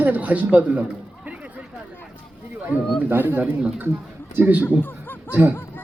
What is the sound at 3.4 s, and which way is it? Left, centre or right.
Speech, right.